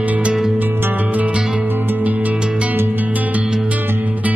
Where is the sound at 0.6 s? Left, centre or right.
Right.